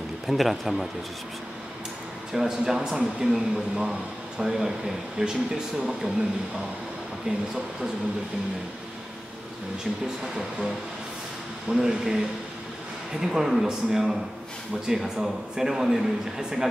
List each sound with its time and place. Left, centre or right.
0.3 s a man's voice: centre
2.3 s speech: centre
7.3 s speech: centre
11.7 s speech: centre